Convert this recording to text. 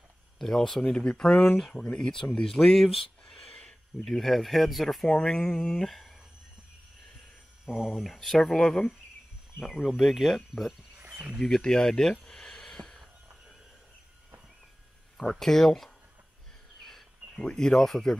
They also need to be pruned. We're going to eat some of these leaves. We do have heads that are forming on several of them. Not real big yet, but you get the idea. Our kale, we eat off of every